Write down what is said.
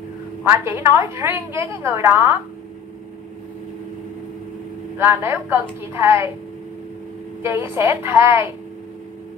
Mà chỉ nói riêng với cái người đó là nếu cần chị thề, chị sẽ thề.